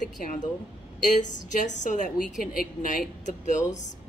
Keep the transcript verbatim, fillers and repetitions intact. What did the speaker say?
The candle is just so that we can ignite the bills.